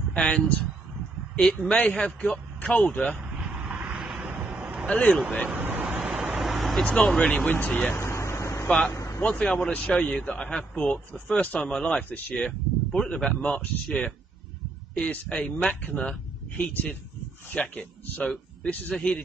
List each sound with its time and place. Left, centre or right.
0.1 s a man's voice: centre
3.7 s vehicle: centre
4.2 s a sound: centre
4.8 s speech: centre
5.6 s vehicle: right
5.9 s vehicle: centre
6.8 s a man's voice: centre
8.0 s vehicle: left
8.6 s speech: centre
8.9 s vehicle: left
9.4 s a man's voice: centre